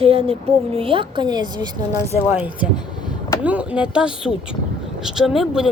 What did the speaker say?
Я не помню, як вона, звісно, називається. Ну, не та суть, що ми будемо.